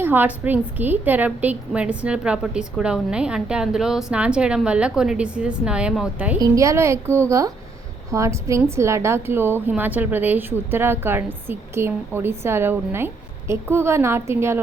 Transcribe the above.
Hot స్ప్రింగ్స్కి therapeutic medicinal properties కూడా ఉన్నాయి. అంటే అందులో స్నానం చేయడం వల్ల కొన్ని డిసీజెస్ నయం అవుతాయి. ఇండియాలో ఎక్కువగా హాట్ స్ప్రింగ్స్ లడాఖ్లో, హిమాచల్ ప్రదేశ్, ఉత్తరాఖండ్, సిక్కిం, ఒడిస్సాలో ఉన్నాయి. ఎక్కువగా నార్త్ ఇండియాలో.